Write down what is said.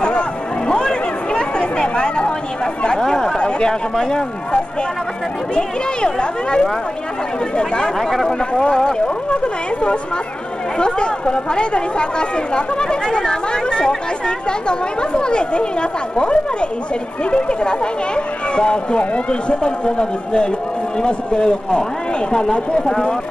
ゴールに着きますとですね、前の方にいます楽器をそして劇団員ラブライブの皆さんにですね、ダンス音楽の演奏をします。そしてこのパレードに参加している仲間たちの名前も紹介していきたいと思いますので、ぜひ皆さんゴールまで一緒についてきてくださいね。さあ、今日は本当に初夏のコーナーですね、よく見ましたけれども、さあ、夏を先取り。